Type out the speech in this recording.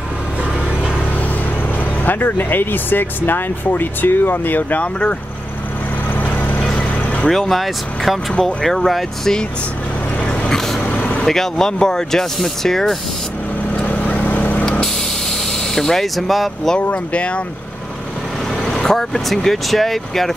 186,942 on the odometer. Real nice, comfortable air ride seats. They got lumbar adjustments here. You can raise them up, lower them down. Carpet's in good shape. Got a